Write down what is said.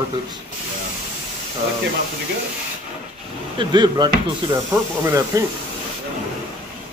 Carpets. Yeah. That came out pretty good. It did, but I can still see that purple. I mean that pink.